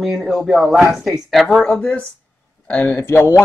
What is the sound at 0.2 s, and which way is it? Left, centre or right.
Speech, centre.